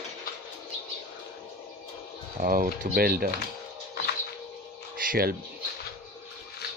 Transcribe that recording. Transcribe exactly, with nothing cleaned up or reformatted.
How to build a shelf.